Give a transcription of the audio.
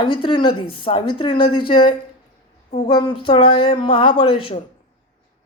सावित्री नदी. सावित्री नदीचे उगमस्थळ आहे महाबळेश्वर.